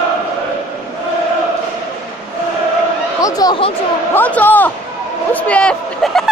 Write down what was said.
Honzo, Honzo, Honzo! Úsměv!